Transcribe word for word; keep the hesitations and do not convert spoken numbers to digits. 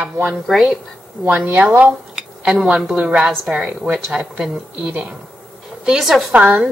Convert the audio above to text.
One grape, one yellow, and one blue raspberry, which I've been eating. These are fun.